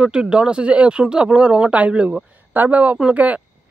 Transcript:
ডন আছে যে, এই অপশ্যনটো আপোনালোকে ৰঙত আহিব লাগিব। তাৰ বাবে আপোনালোকে।